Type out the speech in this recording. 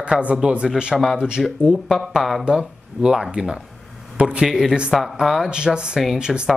Casa 12, ele é chamado de Upapada Lagna, porque ele está adjacente, ele está